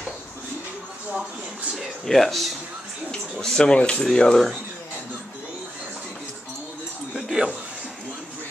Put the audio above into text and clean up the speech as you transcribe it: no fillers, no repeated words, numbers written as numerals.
Walk into. Yes. Similar to the other. Good deal.